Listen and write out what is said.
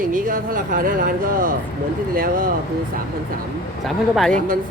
อย่างนี้ก็ถ้าราคาหน้าร้านก็เหมือนที่แล้วก็คือ3,300 3,000กว่าบาทเอง